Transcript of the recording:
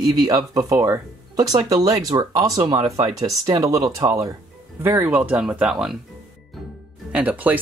Eevie of before. Looks like the legs were also modified to stand a little taller. Very well done with that one. And to place